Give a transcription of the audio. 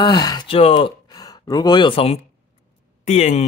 就如果有从电。